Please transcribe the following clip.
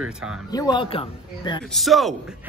For your time. You're welcome. So,